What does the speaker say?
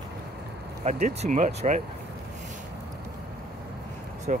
I did too much, right? So.